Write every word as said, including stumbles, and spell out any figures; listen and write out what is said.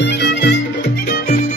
(no speech)